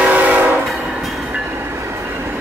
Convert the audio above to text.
(no speech)